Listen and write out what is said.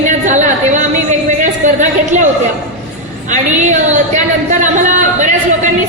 महिन्यात झाला तेव्हा आम्ही वेगवेगळ्या स्पर्धा घेतल्या होत्या आणि त्यानंतर आम्हाला बऱ्याच लोकांनी.